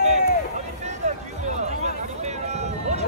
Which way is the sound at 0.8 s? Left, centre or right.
Right.